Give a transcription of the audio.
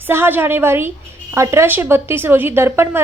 6 जानेवारी 1832 रोजी दर्पण.